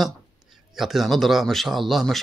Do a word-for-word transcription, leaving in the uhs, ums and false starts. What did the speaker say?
يعطينا نظرة ما شاء الله ما شاء.